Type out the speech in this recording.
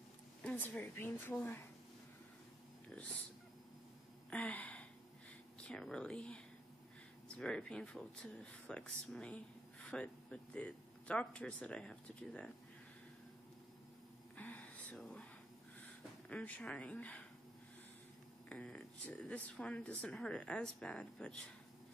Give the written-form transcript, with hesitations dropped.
It's very painful. Just, I can't really, it's very painful to flex my foot, but the doctor said I have to do that. So I'm trying. And this one doesn't hurt as bad, but.